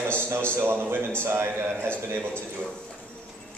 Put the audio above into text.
Snowsill on the women's side has been able to do it.